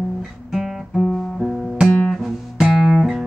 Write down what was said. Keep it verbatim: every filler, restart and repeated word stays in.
(no speech)